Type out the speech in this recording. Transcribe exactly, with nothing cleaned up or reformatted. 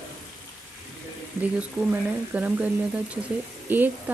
देखिए उसको मैंने गर्म कर लिया था अच्छे से। एक।